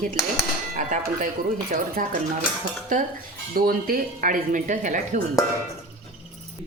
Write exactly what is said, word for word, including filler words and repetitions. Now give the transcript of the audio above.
घेतले. आता आपण काय करू, ह्याच्यावर झाकण मारू. फक्त दोन ते अडीच मिनटं ह्याला ठेवून देऊ.